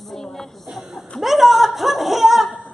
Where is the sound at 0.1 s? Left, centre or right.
Centre.